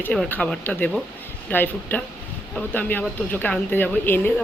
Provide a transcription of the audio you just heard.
এবার খাবারটা দেবো, ড্রাই ফ্রুটটা। তারপর তো আমি আবার তোজোকে আনতে যাবো, এনে।